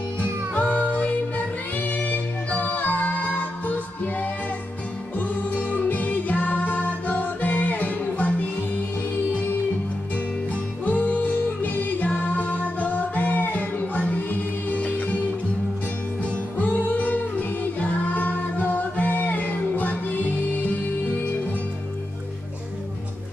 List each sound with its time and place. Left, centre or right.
0.2 s music: left
10.5 s music: left
16.5 s music: left